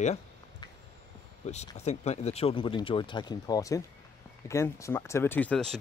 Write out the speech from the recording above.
Here, which I think plenty of the children would enjoy taking part in. Again, some activities that are